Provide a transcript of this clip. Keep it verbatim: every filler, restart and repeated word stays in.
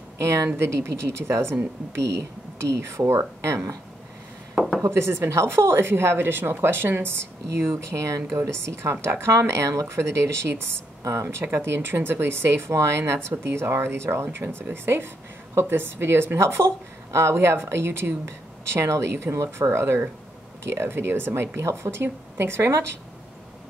And the D P G two thousand B D four M. Hope this has been helpful. If you have additional questions, you can go to C comp dot com and look for the data sheets. Um, check out the intrinsically safe line. That's what these are. These are all intrinsically safe. Hope this video has been helpful. Uh, we have a YouTube channel that you can look for other videos that might be helpful to you. Thanks very much.